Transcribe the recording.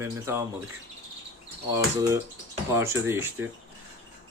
Tamirini tamamladık. Arızalı parça değişti.